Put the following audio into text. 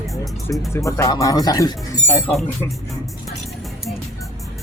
ซื้อมาแต่ง มาขายของ